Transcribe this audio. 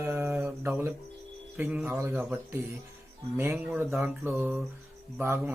Developing కావాలి కాబట్టి మేము కూడా దాంట్లో భాగం.